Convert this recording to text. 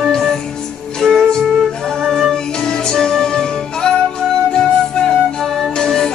Night. There's love you take. I will defend, I will.